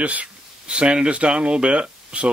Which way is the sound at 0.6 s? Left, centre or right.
Right.